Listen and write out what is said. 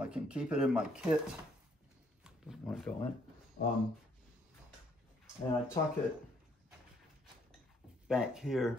I can keep it in my kit. Doesn't want to go in. And I tuck it back here.